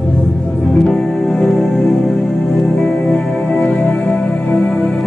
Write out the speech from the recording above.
(no speech)